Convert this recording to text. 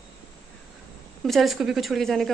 बेचारे स्कूबी को छोड़ के जाने का।